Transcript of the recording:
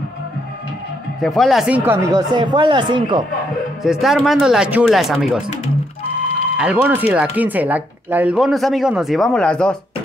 Se fue a las 5, amigos. Se fue a las 5. Se está armando las chulas, amigos. Al bonus y la 15. La del bonus, amigos, nos llevamos las dos.